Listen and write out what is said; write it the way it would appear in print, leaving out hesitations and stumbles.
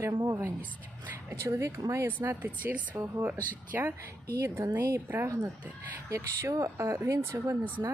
Спрямованість. Чоловік має знати ціль свого життя і до неї прагнути. Якщо він цього не знає,